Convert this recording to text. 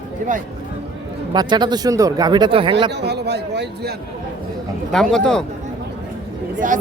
জি ভাই। বাচ্চাটা তো সুন্দর, গাভীটা তো হ্যাংলা। ভালো ভাই, বয়স জুয়ান। দাম কত?